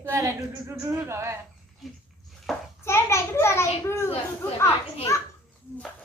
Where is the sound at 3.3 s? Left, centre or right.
Left.